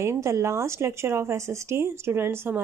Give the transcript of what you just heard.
The last lecture of SST students. हमारे।